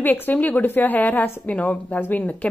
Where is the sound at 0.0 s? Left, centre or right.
Left.